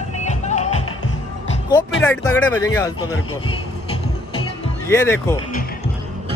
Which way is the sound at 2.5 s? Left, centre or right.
Centre.